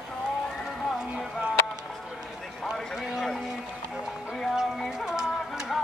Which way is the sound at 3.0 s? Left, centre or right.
Centre.